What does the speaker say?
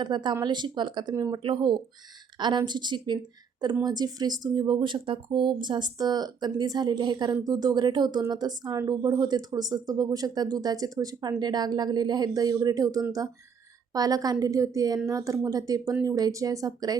करतात, आम्हाला शिकवाल का? तर मी म्हटलं हो, आरामशीर शिकवीन. तर माझी फ्रीज तुम्ही बघू शकता खूप जास्त गंदी झालेली आहे, कारण दूध वगैरे ठेवतो ना तर सांड उघड होते थोडंसं. तर बघू शकता दुधाचे थोडेसे पांढरे डाग लागलेले आहेत, दही वगैरे ठेवतो ना तर. पालक आणलेली होती यांना, तर मला ते पण निवडायची आहे, साफ करायची.